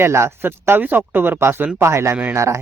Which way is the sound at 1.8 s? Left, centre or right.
Right.